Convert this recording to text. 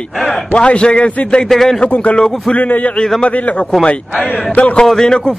Waxay sheegeen si degdega in xukunka loogu fulinayo ciidamadii la xukumay, dalkoodiina ku.